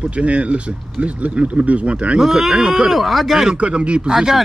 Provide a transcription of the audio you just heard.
Put your hand. Listen, I'm gonna do this one thing. I ain't gonna cut it. I got it. I ain't gonna cut it. I'm gonna give you position. I got